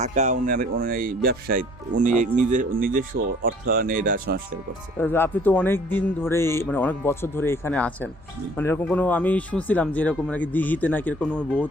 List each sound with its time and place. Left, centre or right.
0.0 s speech: right
4.9 s speech: centre